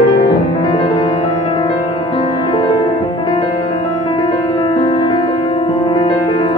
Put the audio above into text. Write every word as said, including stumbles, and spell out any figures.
(no speech)